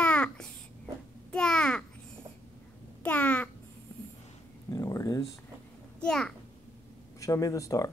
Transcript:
Dash. Dash. Dash. You know where it is? Yeah. Show me the star.